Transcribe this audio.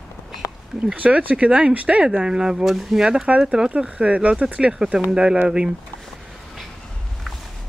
אני חושבת שכדאי עם שתי ידיים לעבוד. עם יד אחת אתה לא תצליח יותר מדי להרים.